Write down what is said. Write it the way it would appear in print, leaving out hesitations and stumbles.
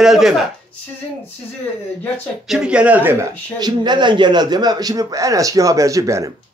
Genel deme. Sizi gerçekten... Şimdi genel deme. Şimdi neden genel deme? Şimdi en eski haberci benim.